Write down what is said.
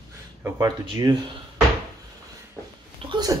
É o quarto dia. Tô cansado.